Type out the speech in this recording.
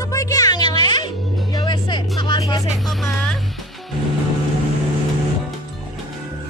Apa iki angel e? Ya wes sik, tak walike sik. Mas.